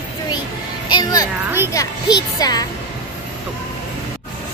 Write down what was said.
Three. And look, we got pizza. Oh.